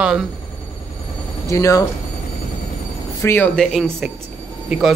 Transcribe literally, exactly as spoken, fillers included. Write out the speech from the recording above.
You know, free of the insect, because